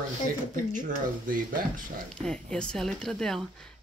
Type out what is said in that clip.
And take a picture of the backside. É, essa é a letra dela.